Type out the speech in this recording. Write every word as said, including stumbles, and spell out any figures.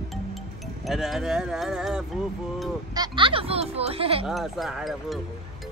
أنا أنا أنا أنا فوفو. أنا فوفو. آه صح، أنا فوفو.